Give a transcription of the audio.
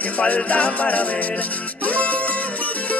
Que falta para ver.